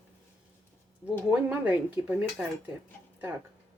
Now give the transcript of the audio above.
Вогонь маленький, пам'ятайте. Так.